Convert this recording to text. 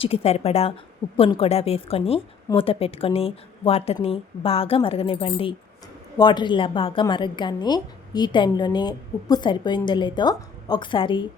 రుచికి సరిపడా ఉప్పును కూడా వేసుకొని మూత పెట్టుకొని వాటర్ని బాగా మరగనివ్వండి. వాటర్ ఇలా బాగా మరగగానే ఈ టైంలోనే ఉప్పు సరిపోయిందో లేదో ఒకసారి.